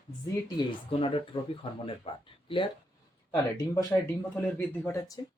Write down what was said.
GTH gonadotropic হরমোনের part. Clear? তাহলে ডিম্বাশয়ে ডিম্বথলের বৃদ্ধি ঘটাচ্ছে।